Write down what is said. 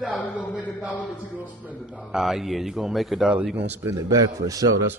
You gonna make a dollar, but you gonna spend a dollar. Ah, yeah, you gonna make a dollar, you gonna spend it back for sure. That's